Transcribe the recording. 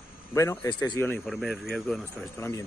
Bueno, este ha sido el informe de riesgo de nuestro gestor ambiental.